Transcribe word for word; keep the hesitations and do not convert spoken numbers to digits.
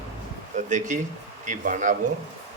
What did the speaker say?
তো দেখি কি বানাবো।